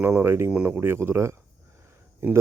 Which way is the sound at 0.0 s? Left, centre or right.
Right.